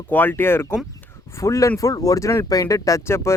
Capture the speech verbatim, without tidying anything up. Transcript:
குவாலிட்டியாக இருக்கும். Full and full original paint, touch-up.